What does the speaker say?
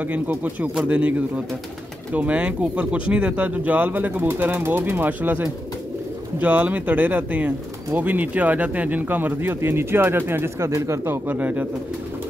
कि इनको कुछ ऊपर देने की ज़रूरत है, तो मैं इनको ऊपर कुछ नहीं देता। जो जाल वाले कबूतर हैं वो भी माशाल्लाह से जाल में तड़े रहते हैं, वो भी नीचे आ जाते हैं, जिनका मर्ज़ी होती है नीचे आ जाते हैं, जिसका दिल करता ऊपर रह जाता है।